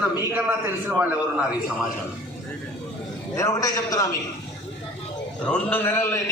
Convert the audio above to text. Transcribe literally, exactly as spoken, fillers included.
మీకన్నా తెలిసిన వాళ్ళు ఎవరున్నారు ఈ సమాజంలో? నేను ఒకటే చెప్తున్నా మీకు, రెండు నెలల్లో.